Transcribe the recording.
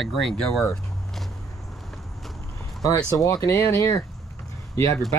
Green, go Earth. All right, so walking in here, you have your